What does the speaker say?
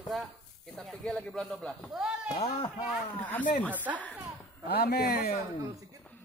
Juga kita pergi lagi bulan 12. Boleh. Amin. Amin.